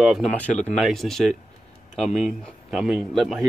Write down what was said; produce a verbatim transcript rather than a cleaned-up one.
Off, you know, my shit looking nice and shit. I mean, I mean, let my hair.